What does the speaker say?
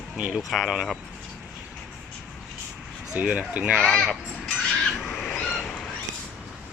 นี่ลูกค้าเรานะครับ ซื้อนะถึงหน้าร้านนะครับ